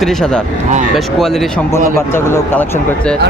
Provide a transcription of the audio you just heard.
30,000। হ্যাঁ। বেশ কোয়ালিটি সম্পন্ন বাচ্চাগুলো কালেকশন করছে।